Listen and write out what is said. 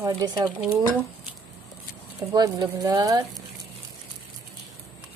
Ada sagu. Kita buat bulat-bulat.